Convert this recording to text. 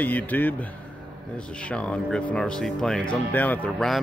YouTube, this is Sean Griffin RC Planes. I'm down at the